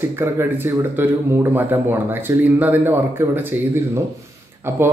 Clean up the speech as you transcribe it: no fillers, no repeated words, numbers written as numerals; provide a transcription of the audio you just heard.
സ്റ്റിക്കറൊക്കെ അടിച്ച് ഇവിടുത്തെ ഒരു മൂഡ് മാറ്റാൻ പോകണം. ആക്ച്വലി ഇന്ന് അതിന്റെ വർക്ക് ഇവിടെ ചെയ്തിരുന്നു. അപ്പോൾ